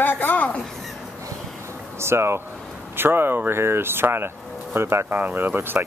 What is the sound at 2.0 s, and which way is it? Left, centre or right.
Speech, right.